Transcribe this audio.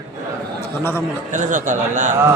అన్నదమ్ములు. తెల్ల చొక్కాల.